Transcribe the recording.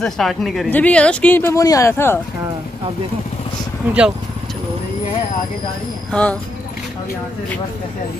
Start नहीं करी। जब ये ना स्क्रीन पे वो नहीं आ रहा था। हाँ आप देखो, जाओ चलो। ये है आगे जा रही है। हाँ। अब यहाँ से रिवर्स कैसे आएगी?